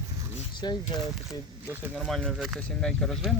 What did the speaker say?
І цей вже такий досить нормально вже ця сімейка розвинута.